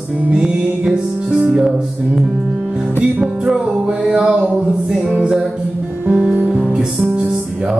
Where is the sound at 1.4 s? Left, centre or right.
Centre.